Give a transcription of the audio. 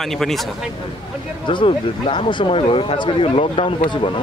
पानी पनि छ। जस्तो लामो समय भयो, खास गरी यो लकडाउन पछि भनौँ।